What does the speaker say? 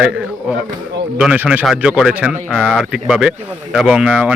ডোনেশনে সাহায্য করেছেন আর্থিকভাবে এবং।